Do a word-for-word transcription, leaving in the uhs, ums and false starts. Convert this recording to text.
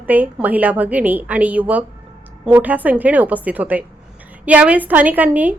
महिला भगिनी आणि युवक मोठ्या संख्येने उपस्थित होते. यावेळी स्थानिकांनी.